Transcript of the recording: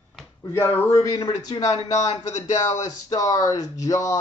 We've got a Ruby number to 299 for the Dallas Stars, John.